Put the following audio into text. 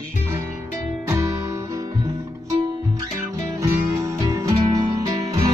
(no speech)